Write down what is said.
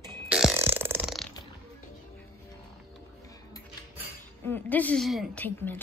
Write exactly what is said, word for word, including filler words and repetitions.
This isn't take minutes.